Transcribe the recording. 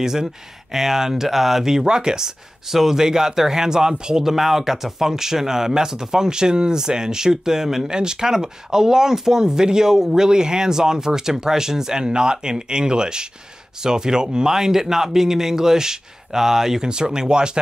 Reason, and the Ruckus. So they got their hands on, pulled them out, got to function, mess with the functions and shoot them, and just kind of a long form video, really hands-on first impressions and not in English. So if you don't mind it not being in English, you can certainly watch that.